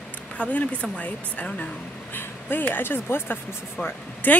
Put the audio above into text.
Probably gonna be some wipes. I don't know. Wait, I just bought stuff from Sephora. Dang.